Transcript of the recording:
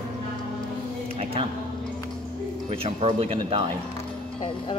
I can. Which I'm probably going to die. Okay.